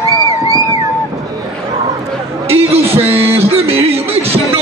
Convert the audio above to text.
Eagle fans, let me hear you make some noise.